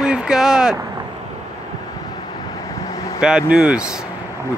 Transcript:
We've got bad news. We